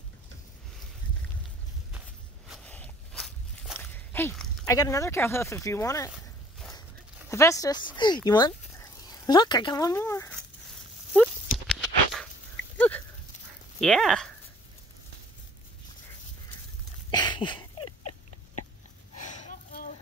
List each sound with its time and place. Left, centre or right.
1.9 s walk: centre
4.6 s speech: centre
7.2 s speech: centre
11.1 s walk: centre
12.7 s horse: centre
13.7 s speech: centre
17.1 s a sound: centre
18.6 s a sound: left
19.3 s gasp: left